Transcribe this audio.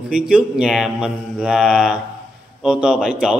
Phía trước nhà mình là ô tô 7 chỗ.